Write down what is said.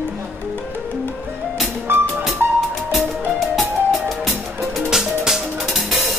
(no speech)